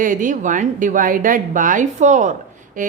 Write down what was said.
എഴുതി 1 divided by 4.